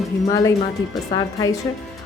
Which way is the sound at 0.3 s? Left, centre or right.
Centre.